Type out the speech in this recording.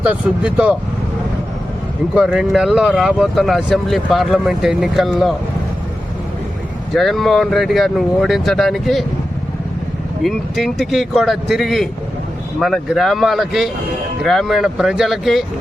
శుద్ధితో ఇంకో 2 నెలల్లో రాబోతున్న అసెంబ్లీ పార్లమెంట్ ఎన్నికల్లో జగన్మోహన్ రెడ్డి గారిని ఓడించడానికి ఇంటింటికి కూడా తిరిగి మన గ్రామాలకి, గ్రామీణ ప్రజలకి.